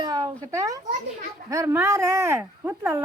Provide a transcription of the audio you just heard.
ফের মারে হুতলা।